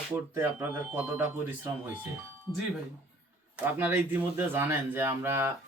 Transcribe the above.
করতে আপনাদের কতটা পরিশ্রম হয়েছে? জি ভাই। তো আপনারা ইতিমধ্যে জানেন যে আমরা